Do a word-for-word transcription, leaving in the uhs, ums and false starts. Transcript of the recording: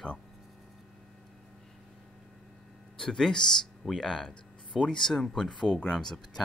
To this we add forty-seven point four grams of potassium.